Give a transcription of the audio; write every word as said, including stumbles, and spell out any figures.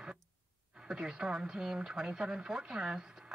With your Storm Team twenty-seven forecast,